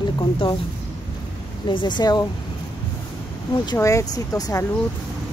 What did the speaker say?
Con todo. Les deseo mucho éxito, salud.